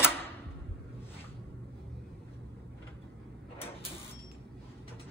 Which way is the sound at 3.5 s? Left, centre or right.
Left.